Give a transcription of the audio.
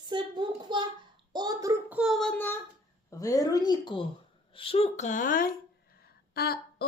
Це буква О друкована. Вероніко, шукай. А.